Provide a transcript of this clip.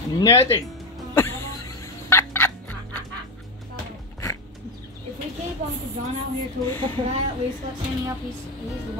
Nothing. If we keep Uncle John out here, can I at least let Sammy up? He's the